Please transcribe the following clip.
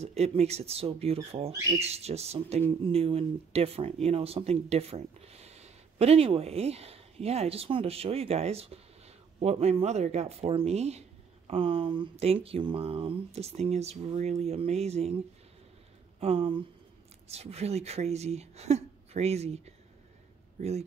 It makes it so beautiful. It's just something new and different, you know, something different. But anyway, yeah, I just wanted to show you guys what my mother got for me. Thank you, Mom. This thing is really amazing. It's really crazy. Crazy. Really.